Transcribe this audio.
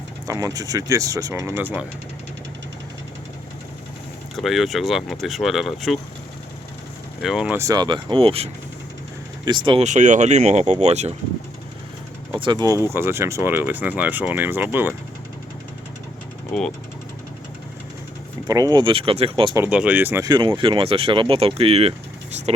Там вон чуть-чуть є щось, воно, не знаю. Крайочок загнутий швеллера чух. І воно сяде. В общем, із того, що я галімого побачив. Оце два вуха за чимсь варились. Не знаю, що вони їм зробили. Вот. Проводочка, техпаспорт даже є на фірму. Фірма ця ще робота в Києві.